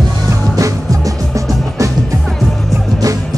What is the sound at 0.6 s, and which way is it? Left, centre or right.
Music, right.